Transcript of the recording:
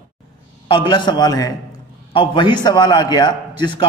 अगला सवाल है, अब वही सवाल आ गया जिसका